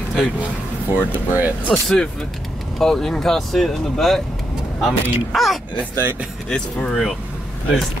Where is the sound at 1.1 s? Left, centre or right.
Right.